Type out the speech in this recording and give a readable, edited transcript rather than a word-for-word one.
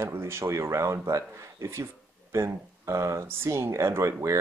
Really show you around, but if you've been seeing Android Wear